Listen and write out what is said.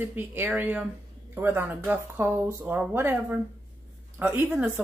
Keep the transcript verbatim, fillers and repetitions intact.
Mississippi area, whether on the Gulf Coast or whatever, or even the